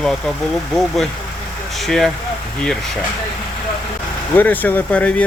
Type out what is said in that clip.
то був би ще гірше. Вирішили перевірити.